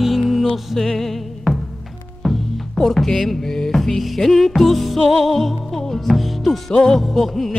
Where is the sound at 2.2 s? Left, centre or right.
Centre.